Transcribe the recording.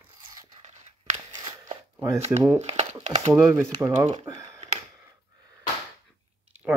Ouais, c'est bon. Elles sont neuves, mais c'est pas grave.